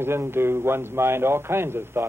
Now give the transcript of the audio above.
Into one's mind all kinds of thoughts.